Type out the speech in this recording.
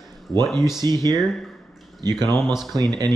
What you see here, you can almost clean any